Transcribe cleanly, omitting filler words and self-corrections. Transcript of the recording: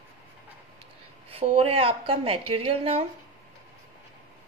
4 है आपका material noun.